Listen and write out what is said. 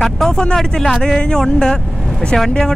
Cut off ഒന്നും അടിച്ചില്ല, അത് കഴിഞ്ഞ് ഉണ്ട്. പക്ഷെ വണ്ടി അങ്ങോട്ട്.